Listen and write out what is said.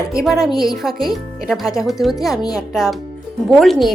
এবার আমি এই ফাঁকে এটা ভাজা হতে হতে আমি একটা বোল নিয়ে